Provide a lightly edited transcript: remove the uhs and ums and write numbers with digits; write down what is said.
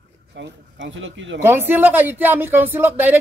কাউন্সিলক কি জনাব? কাউন্সিলক এতিয়া আমি কাউন্সিলক ডাইৰেক্ট।